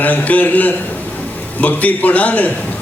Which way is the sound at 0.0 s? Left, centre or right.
Left.